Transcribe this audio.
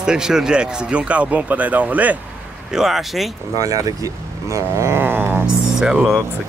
Tá achando, Jack? Esse aqui é um carro bom pra nós dar um rolê? Eu acho, hein? Vamos dar uma olhada aqui. Nossa, é louco. Isso aqui.